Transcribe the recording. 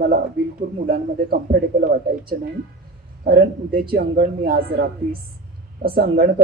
मला बिलकुल मुलांमध्ये कम्फर्टेबल वाटायचे नाही, कारण उद्याची अंगण मी आज रात्रीस असं अंगण.